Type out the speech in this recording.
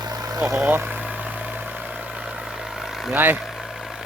โอ้โห เหนื่อย